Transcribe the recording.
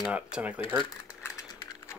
Not technically hurt.